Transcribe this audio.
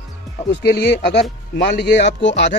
उसके लिए अगर मान लीजिए आपको आधा